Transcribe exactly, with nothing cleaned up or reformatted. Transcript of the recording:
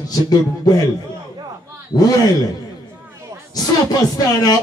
She did well. Well. Superstar now.